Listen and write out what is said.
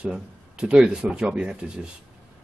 To do this sort of job, you have to just